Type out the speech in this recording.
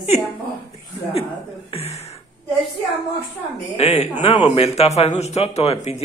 Ser amostrado. Deixa eu mostrar mesmo. É, não, mamãe, ele tá fazendo uns totó, é.